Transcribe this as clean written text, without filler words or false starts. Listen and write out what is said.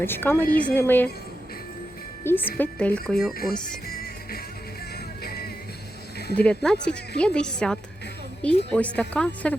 Очками різними. І з петелькою ось. 19,50. І ось така.